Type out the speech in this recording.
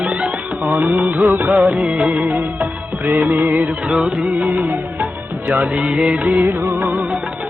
অন্ধকারে প্রেমের প্রদীপ জ্বালিয়ে দিল।